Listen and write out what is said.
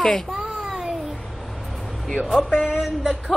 Okay. Bye. You open the